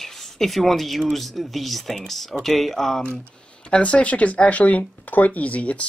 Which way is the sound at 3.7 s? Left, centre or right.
Left.